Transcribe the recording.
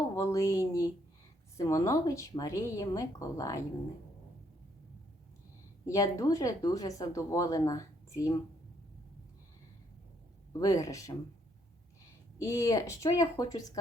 Волині Симонович Марії Миколаївни. Я дуже-дуже задоволена цим виграшем. І що я хочу сказати?